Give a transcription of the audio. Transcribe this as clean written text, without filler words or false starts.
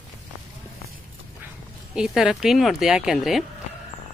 ಈ ಥರ ಕ್ಲೀನ್ ಮಾಡೋದು ಯಾಕೆಂದರೆ